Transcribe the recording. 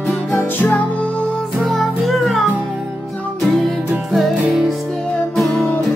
You got troubles of your own, no need to face them all.